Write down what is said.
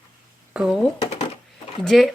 그리고 이제.